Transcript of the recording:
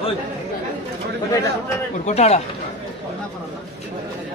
కొట్టాడా?